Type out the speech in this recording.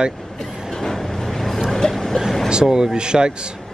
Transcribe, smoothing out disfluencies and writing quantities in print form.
It's all of your shakes.